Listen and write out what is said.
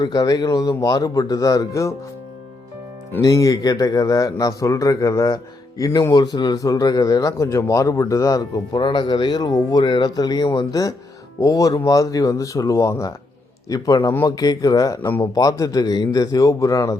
கதைகள் வந்து மாறுபட்டு தான் இருக்குது. நீங்கள் கேட்ட கதை, நான் சொல்கிற கதை, இன்னும் ஒரு சிலர் சொல்கிற கதையெல்லாம் கொஞ்சம் மாறுபட்டு தான் இருக்கும். புராண கதைகள் ஒவ்வொரு இடத்துலையும் வந்து ஒவ்வொரு மாதிரி வந்து சொல்லுவாங்க. இப்போ நம்ம கேட்குற, நம்ம பார்த்துட்டு இருக்க இந்த சிவபுராண.